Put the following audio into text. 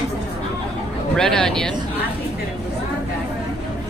Red onion.